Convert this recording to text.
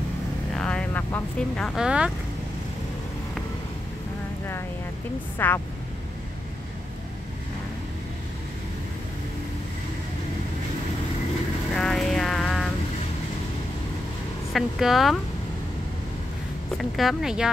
Rồi mặt bông tím đỏ ớt. Rồi tím sọc. Rồi xanh cớm. Xanh cớm này do.